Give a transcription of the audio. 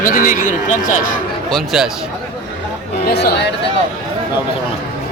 নিয়ে কি করবো? 50। 50।